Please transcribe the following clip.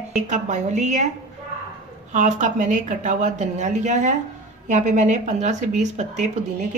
1 cup मायो ली है, half cup मैंने कटा हुआ धनिया लिया है। यहाँ पे मैंने 15 से 20 पत्ते पुदीने के।